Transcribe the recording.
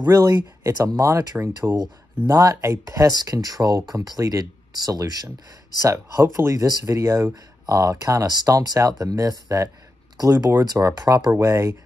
Really, it's a monitoring tool, not a pest control completed solution. So hopefully this video kind of stomps out the myth that Clueboards are a proper way